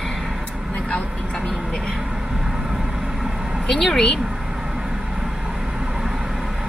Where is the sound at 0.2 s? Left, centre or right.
Centre.